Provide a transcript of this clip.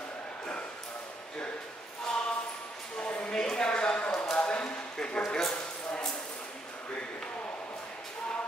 We maybe have her done for 11. Good, good, yeah. Good, good. Oh, okay.